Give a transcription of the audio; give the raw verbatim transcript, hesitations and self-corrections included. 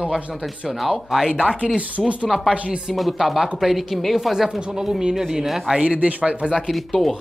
Um hot tradicional. Aí dá aquele susto na parte de cima do tabaco pra ele que meio fazer a função do alumínio ali, né? Aí ele deixa, faz, faz aquele torrão.